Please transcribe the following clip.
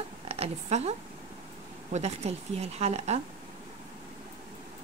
ألفها وادخل فيها الحلقة.